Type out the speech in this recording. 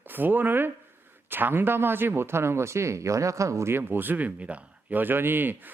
구원을 장담하지 못하는 것이 연약한 우리의 모습입니다. 여전히.